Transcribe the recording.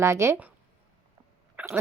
అలాగే.